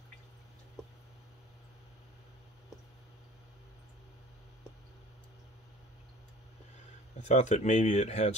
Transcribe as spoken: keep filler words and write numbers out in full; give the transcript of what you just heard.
I thought that maybe it had